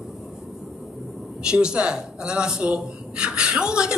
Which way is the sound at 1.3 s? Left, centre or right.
Centre.